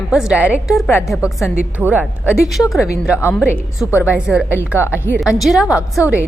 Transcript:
Campus director प्राध्यापक संदीप थोरात, अधीक्षक Ravindra Ambre, supervisor Alka Ahir, Anjira Wakchaure.